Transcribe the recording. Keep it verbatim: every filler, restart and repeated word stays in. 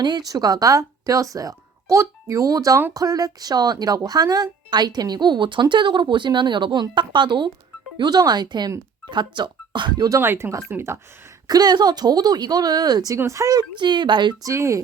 추가가 되었어요. 꽃 요정 컬렉션이라고 하는 아이템이고, 뭐 전체적으로 보시면은 여러분 딱 봐도 요정 아이템 같죠? 요정 아이템 같습니다. 그래서 저도 이거를 지금 살지 말지.